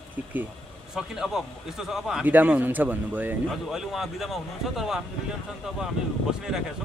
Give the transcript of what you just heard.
के सकिने अब यस्तो छ, अब हामी बिदामा हुनुहुन्छ भन्नुभयो हैन? हजुर, अहिले उहाँ बिदामा हुनुहुन्छ, तर हामी रिलेसन त अब हामी बसि नै राखेका छौँ।